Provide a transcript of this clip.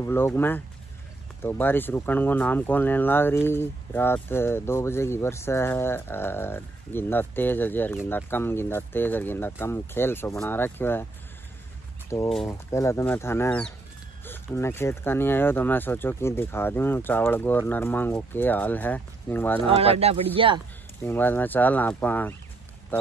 Blog में। तो बारिश रुकण को नाम कौन लेने लाग रही, रात 2 बजे की बरसा है और गिंदा तेज है और गिंदा कम, गिंदा तेज और गिंदा कम खेल सो बना रखियो है। तो पहला तो मैं थाने उन्हें खेत का नहीं आयो तो मैं सोचो कि दिखा दूँ चावल गोर नरमा को के हाल है। बाद में बढ़िया। बाद में चल आप।